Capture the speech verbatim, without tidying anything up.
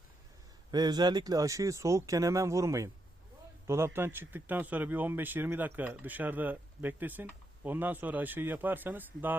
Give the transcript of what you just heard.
Ve özellikle aşıyı soğukken hemen vurmayın. Dolaptan çıktıktan sonra bir on beş yirmi dakika dışarıda beklesin. Ondan sonra aşıyı yaparsanız daha